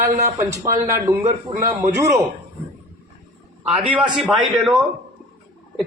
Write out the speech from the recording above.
પંચમહાલના, ડુંગરપુરના મજૂરો, આદિવાસી ભાઈ બહેનો.